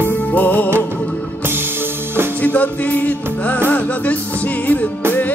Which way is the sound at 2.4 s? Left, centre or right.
Left.